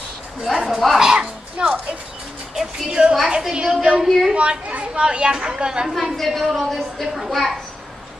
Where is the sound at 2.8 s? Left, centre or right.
Right.